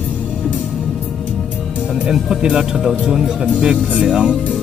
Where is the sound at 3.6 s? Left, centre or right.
Right.